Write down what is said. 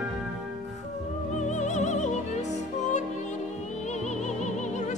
Come il sogno.